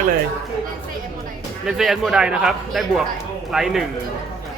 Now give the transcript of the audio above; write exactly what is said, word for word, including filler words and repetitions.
เลย เล่นเซแอดโมไดนะครับ ได้บวก life หนึ่ง